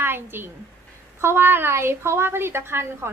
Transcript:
จริงๆ เพราะว่าอะไร เพราะว่าผลิตภัณฑ์ของ